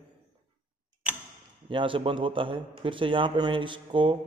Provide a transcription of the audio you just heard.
यहाँ से बंद होता है। फिर से यहाँ पे मैं इसको